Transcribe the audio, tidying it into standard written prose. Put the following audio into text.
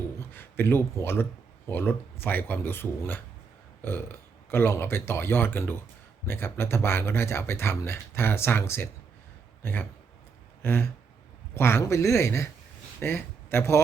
ง เป็นรูปหัวรถไฟความเร็วสูงนะ ก็ลองเอาไปต่อยอดกันดูนะครับ รัฐบาลก็น่าจะเอาไปทำนะ ถ้าสร้างเสร็จ นะครับ นะ ขวางไปเรื่อยนะ แต่พอ